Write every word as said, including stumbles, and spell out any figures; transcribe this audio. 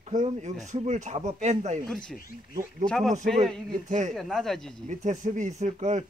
요 네. 습을 잡아 뺀다 이거. 그렇지. 노, 높은 습을 잡아 빼야 이게 밑에 습기가 낮아지지. 밑에 습이 있을 걸.